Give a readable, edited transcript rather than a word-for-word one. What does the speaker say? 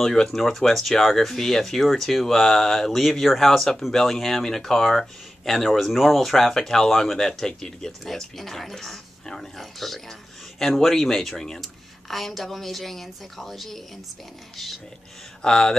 Familiar with Northwest geography, if you were to leave your house up in Bellingham in a car and there was normal traffic, how long would that take you to get to the SPU Like an hour and a campus? half. Hour and a half, perfect. Yeah. And what are you majoring in? I am double majoring in psychology and Spanish. Great.